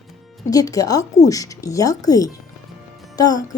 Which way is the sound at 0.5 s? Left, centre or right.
Centre.